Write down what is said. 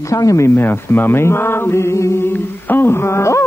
Tongue in me mouth, Mummy. Mummy. Oh.